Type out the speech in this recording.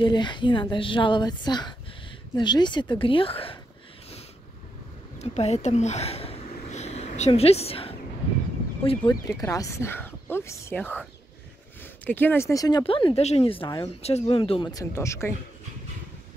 Деле не надо жаловаться на жизнь, это грех. Поэтому, в общем, жизнь пусть будет прекрасна у всех. Какие у нас на сегодня планы, даже не знаю. Сейчас будем думать с Антошкой.